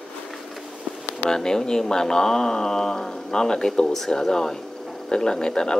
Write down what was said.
Và nếu như mà nó là cái tủ sửa rồi, tức là người ta đã.